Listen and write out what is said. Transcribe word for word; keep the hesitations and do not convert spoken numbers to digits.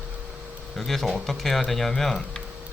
여기에서 어떻게 해야 되냐면.